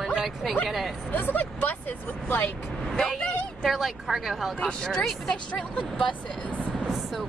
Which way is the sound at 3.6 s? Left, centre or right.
Centre.